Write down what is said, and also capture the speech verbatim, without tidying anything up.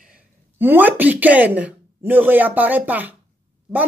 Moi, Piken ne réapparaît pas.